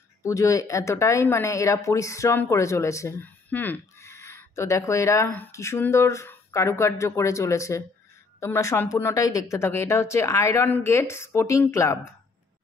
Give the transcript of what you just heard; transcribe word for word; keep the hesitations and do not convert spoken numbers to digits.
পুজোয় এতটাই মানে এরা পরিশ্রম করে চলেছে। হুম, তো দেখো এরা কি সুন্দর কারুকার্য করে চলেছে, তোমরা সম্পূর্ণটাই দেখতে থাকো। এটা হচ্ছে iron gate sporting club.